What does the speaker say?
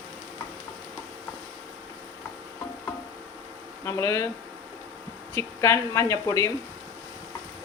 നമ്മൾ ചിക്കൻ മഞ്ഞപ്പൊടിയും.